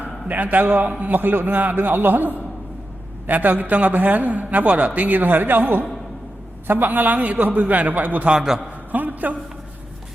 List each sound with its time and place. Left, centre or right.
0.0 s a man's voice: right
8.3 s a man's voice: centre
8.9 s a sound: right